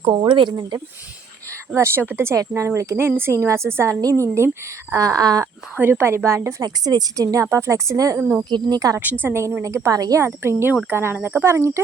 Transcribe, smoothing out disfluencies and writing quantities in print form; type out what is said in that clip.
Call വരുന്നുണ്ട്. വർക്ക്ഷോപ്പിലത്തെ ചേട്ടനാണ് വിളിക്കുന്നത്. ഇന്ന് ശ്രീനിവാസ സാറിന്റെയും നിന്റെയും ഒരു പരിപാടിയുടെ ഫ്ലെക്സ് വെച്ചിട്ടുണ്ട്. അപ്പോൾ ആ ഫ്ലെക്സിൽ നോക്കിയിട്ട് നീ കറക്ഷൻസ് എന്തെങ്കിലും ഉണ്ടെങ്കിൽ പറയുക, അത് പ്രിൻറ്റിന് കൊടുക്കാനാണെന്നൊക്കെ പറഞ്ഞിട്ട്.